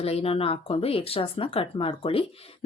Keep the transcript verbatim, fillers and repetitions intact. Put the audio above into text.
ಲೈನನ್ನು ಹಾಕ್ಕೊಂಡು ಎಕ್ಸ್ಟ್ರಾಸ್ನ ಕಟ್ ಮಾಡ್ಕೊಳ್ಳಿ.